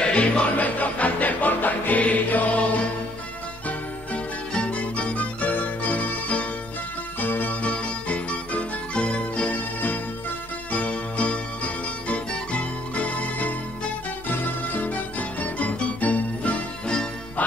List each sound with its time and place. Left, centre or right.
0.0 s music: left
7.7 s music: left
16.8 s music: centre
17.4 s music: left